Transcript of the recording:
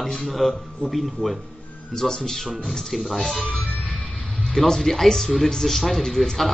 Diesen Rubin holen. Und sowas finde ich schon extrem dreist. Genauso wie die Eishöhle, diese Schalter, die du jetzt gerade